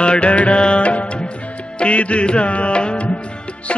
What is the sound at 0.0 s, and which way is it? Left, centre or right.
Music, left.